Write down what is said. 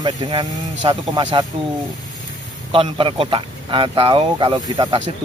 Dengan 1,1 ton per kotak, atau kalau kita taksir.